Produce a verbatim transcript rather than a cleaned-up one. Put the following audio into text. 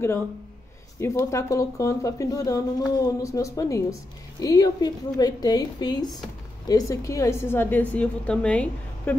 E vou tá colocando pra pendurando no, nos meus paninhos. E eu aproveitei e fiz esse aqui, ó, esses adesivos também, pra